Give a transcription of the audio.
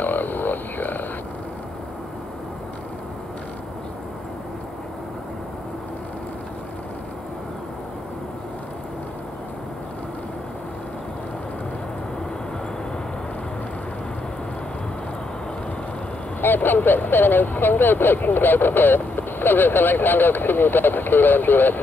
Roger. Tomjet 78 Tango approaching Delta 4. Tomjet 78 Tango, continue Delta Kilo and Juliet.